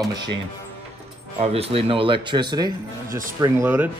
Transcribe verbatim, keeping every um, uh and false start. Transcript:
Machine. Obviously no electricity, just spring loaded.